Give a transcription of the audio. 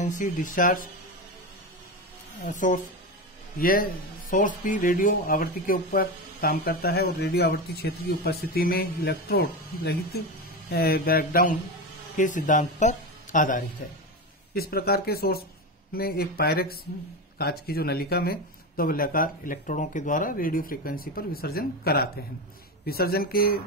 Discharge source, यह source भी radio आवृत्ति के ऊपर काम करता है और रेडियो आवृत्ति क्षेत्र की उपस्थिति में इलेक्ट्रोड रहित ब्रेकडाउन के सिद्धांत पर आधारित है। इस प्रकार के सोर्स में एक पायरेक्स कांच की जो नलिका में दो वलयाकार इलेक्ट्रॉनों के द्वारा रेडियो फ्रीक्वेंसी पर विसर्जन कराते हैं। विसर्जन के